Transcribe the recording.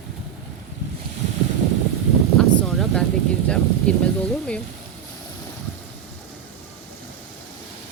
Az sonra ben de gireceğim. Girmez olur muyum?